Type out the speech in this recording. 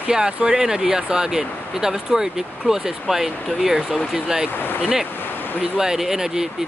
Can't store the energy here so again. It have to store it the closest point to here, so which is like the neck, which is why the energy,